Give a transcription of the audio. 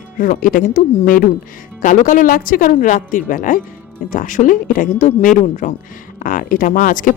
এটা কিন্তু মেরুন, কালো কালো লাগছে কারণ রাত্রির বেলায়, কিন্তু আসলে এটা কিন্তু মেরুন রং। আর এটা মা আজকে